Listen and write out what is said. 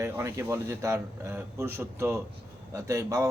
অনেকে বলে যে তার পুরুষত্ব, তাই বাবা।